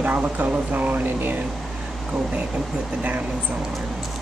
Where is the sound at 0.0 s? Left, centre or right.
Right.